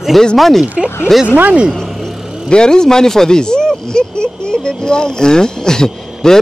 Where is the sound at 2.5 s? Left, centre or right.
Centre.